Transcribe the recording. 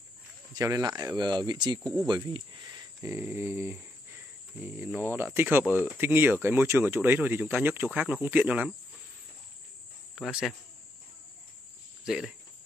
Treo lên lại ở vị trí cũ bởi vì nó đã thích nghi ở cái môi trường ở chỗ đấy rồi thì chúng ta nhấc chỗ khác nó không tiện cho lắm. Các bác xem. Dễ đây.